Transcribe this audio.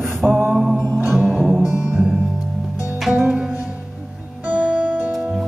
Falling.